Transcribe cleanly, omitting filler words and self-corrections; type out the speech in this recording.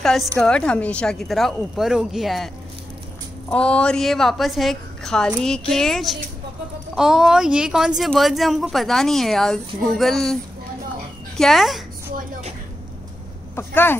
का स्कर्ट हमेशा की तरह ऊपर हो गया है। और ये वापस है खाली केज। और ये कौन से बर्ड्स हैं हमको पता नहीं है यार, गूगल क्या है, पक्का है।